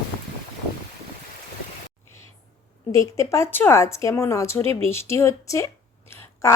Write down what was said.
দেখতে পাচ্ছ আজ কেমন অঝোরে বৃষ্টি হচ্ছে।